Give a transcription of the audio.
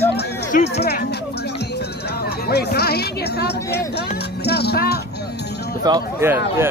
Shoot for that. Wait, no, he ain't get fouled again, huh? He got fouled. The foul? Yeah.